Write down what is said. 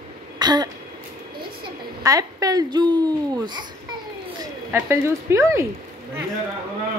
Apple juice, apple juice पियोगी?